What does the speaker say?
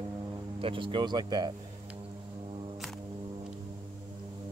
That just goes like that.